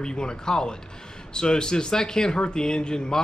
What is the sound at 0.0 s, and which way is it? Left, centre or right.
A man's voice, left.